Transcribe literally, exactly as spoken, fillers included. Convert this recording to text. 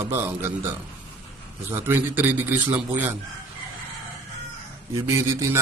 Ang ganda. Nasa twenty-three degrees lang po yan. Humidity na.